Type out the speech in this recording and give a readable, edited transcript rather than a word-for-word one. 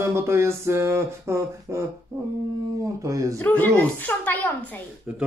Bo to jest Drużyny Bruce. Sprzątającej. To